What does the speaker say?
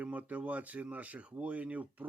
Мотивації наших воїнів.